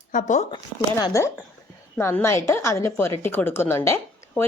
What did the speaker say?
അപ്പോൾ ഞാനത് നന്നായിട്ട് അതിൽ പുരട്ടി കൊടുക്കുന്നുണ്ട്.